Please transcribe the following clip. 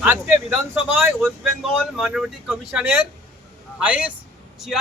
আজকে বিধানসভায় West Bengal minority কমিশনের ভাইস।